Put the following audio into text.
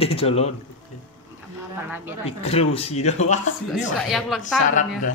Jolon. Nggak apa-apa lah, biar aja. Ikerusi doang. Suka yang ulang tahun ya.